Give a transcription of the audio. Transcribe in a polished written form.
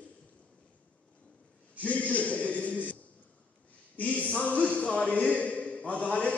Çünkü hedefimiz insanlık tarihi adalet.